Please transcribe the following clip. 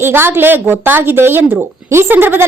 ಈಗಾಗಲೇ ಗೊತ್ತಾಗಿದೆ ಎಂದರು. ಈ ಸಂದರ್ಭದಲ್ಲಿ.